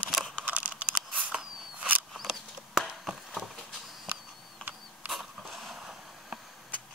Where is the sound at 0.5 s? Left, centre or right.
Right.